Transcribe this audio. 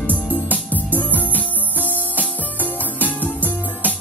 (no speech)